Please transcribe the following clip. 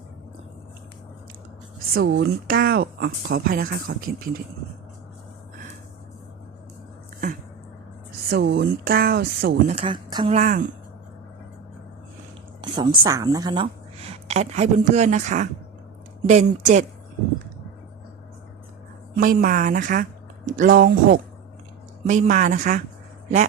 09ขออภัยนะคะ ขอเขียนพิมพ์ผิด อ่ะ090นะคะ ข้างล่าง 23นะคะเนาะ แอดให้เพื่อนๆนะคะ เด่น7ไม่มานะคะ รอง6ไม่มานะคะ และ